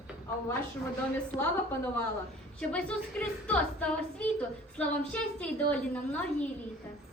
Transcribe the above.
А у вашому домі слава панувала. Щоб Ісус Христос з того світу, славом щастя й долі на многії літа.